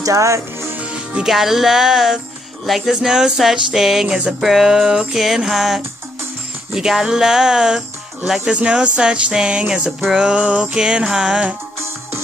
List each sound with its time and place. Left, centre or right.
0.0 s speech: right
0.7 s music: centre
1.3 s a sound: centre